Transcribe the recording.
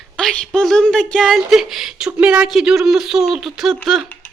Ay balığım da geldi. Çok merak ediyorum nasıl oldu tadı.